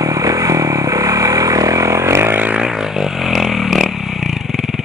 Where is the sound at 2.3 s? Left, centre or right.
Right.